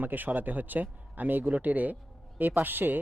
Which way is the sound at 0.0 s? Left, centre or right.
Right.